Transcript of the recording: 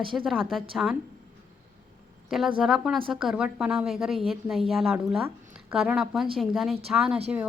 असेच राहतात छान. त्याला जरा पण असा करवटपणा वगैरे येत नाही या लाडूला, कारण आपण शेंगदाणे छान असे.